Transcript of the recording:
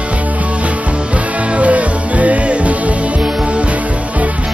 Fly with me.